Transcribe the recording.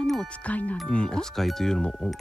のお使いなんですか？うん、お使いというよりも。